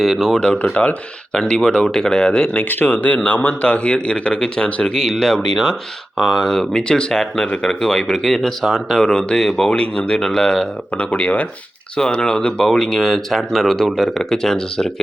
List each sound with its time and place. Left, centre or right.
0.0 s speech: centre
0.6 s speech: left
1.3 s speech: centre
2.8 s speech: left; by 10.7 s centre
10.9 s speech: left
11.9 s speech: centre
14.2 s speech: centre